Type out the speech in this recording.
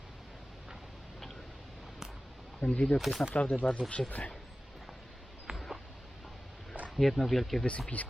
Ten widok jest naprawdę bardzo przykry. Jedno wielkie wysypisko.